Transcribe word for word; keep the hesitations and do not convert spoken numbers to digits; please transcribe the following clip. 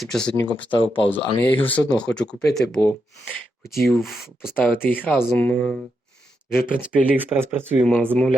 Тимчасово поставив паузу, але я його все одно хочу купити, бо хотів поставити їх разом. Вже, в принципі, AliExpress працює, можна замовляти.